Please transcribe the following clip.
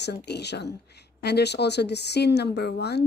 Presentation. And there's also the scene number 1.